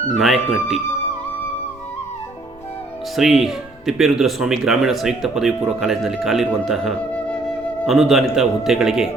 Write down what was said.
ನಾಯಕನಹಟ್ಟಿ ಶ್ರೀ ತಿಪ್ಪೇರುದ್ರಸ್ವಾಮಿ ಗ್ರಾಮೀಣ ಸಂಯುಕ್ತ ಪದವಿ ಪೂರ್ವ ಕಾಲೇಜಿನಲ್ಲಿ ಖಾಲಿರುವಂತಹ ಅನುದಾನಿತ ಹುದ್ದೆಗಳಿಗೆ.